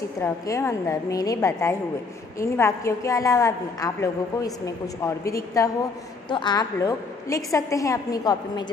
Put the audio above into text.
चित्र के अंदर मैंने बताए हुए इन वाक्यों के अलावा भी आप लोगों को इसमें कुछ और भी दिखता हो तो आप लोग लिख सकते हैं अपनी कॉपी में।